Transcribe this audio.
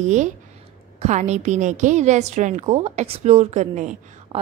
लिए खाने पीने के रेस्टोरेंट को एक्सप्लोर करने।